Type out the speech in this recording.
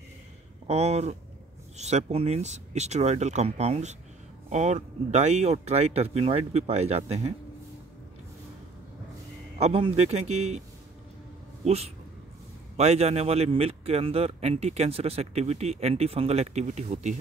और saponins, steroidal compounds और die और ट्राई टर्पिनॉइड भी पाए जाते हैं। अब हम देखें कि उस पाए जाने वाले मिल्क के अंदर anti cancerous activity, anti fungal activity होती है।